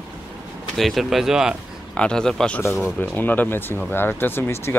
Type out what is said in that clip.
তো এটার প্রাইসও 8500 টাকা পড়বে, ওনাটা ম্যাচিং হবে। আরেকটা আছে মিষ্টি।